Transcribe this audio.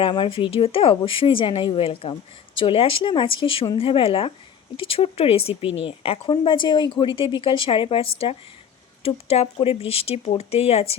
আমার ভিডিওতে অবশ্যই জানাই welcome. চলে আসলাম আজকে সন্ধ্যাবেলা একটি ছোট্ট রেসিপি নিয়ে। এখন বাজে ওই ঘড়িতে বিকাল 5:30। টুপটাপ করে বৃষ্টি পড়তেই আছে।